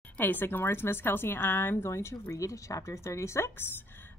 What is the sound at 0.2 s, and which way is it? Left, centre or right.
A woman's voice, left.